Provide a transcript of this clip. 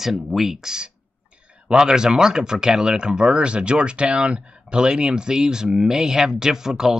Weeks. While there's a market for catalytic converters, the Georgetown Palladium thieves may have difficulty.